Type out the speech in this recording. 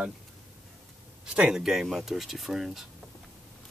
Stay in the game, my thirsty friends.